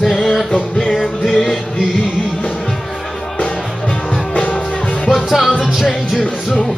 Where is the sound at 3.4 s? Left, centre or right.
Left.